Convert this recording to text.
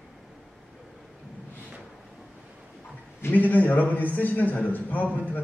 이미지는 여러분이 쓰시는 자료, 즉 파워포인트.